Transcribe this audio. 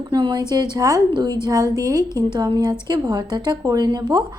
শুকনো মরিচের ঝাল, দুই ঝাল দিয়েই কিন্তু আমি আজকে ভর্তাটা করে নেব।